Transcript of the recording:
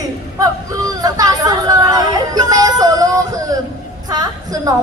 แบบน้ำตาซึมเลย พี่เป้โซโล่คือ คะ คือน้อง